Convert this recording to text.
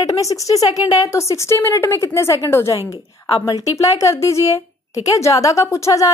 में 60 सेकंड है तो 60 मिनट में कितने सेकंड हो जाएंगे, आप मल्टीप्लाई कर दीजिए, ठीक है। ज्यादा का पूछा जा